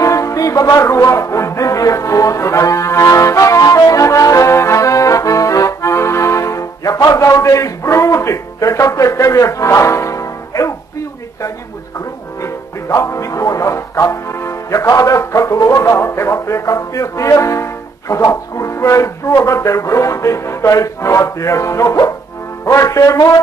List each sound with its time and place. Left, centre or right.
0.0 s music: left
12.4 s speech: left